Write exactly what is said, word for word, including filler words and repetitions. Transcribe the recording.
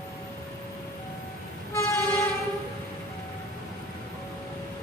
(no speech)